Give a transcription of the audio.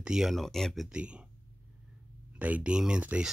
Or no empathy. They demons, they.